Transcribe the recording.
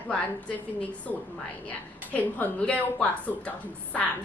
Advanced Genic สูตรใหม่เนี่ย เห็นผลเร็วกว่าสูตรเก่าถึง 3